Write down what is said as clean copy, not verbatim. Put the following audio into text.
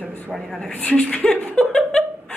Wysłali na lekcję śpiewu.